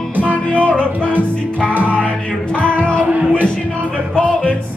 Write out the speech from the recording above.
Money or a fancy car, and you're tired of wishing on the police.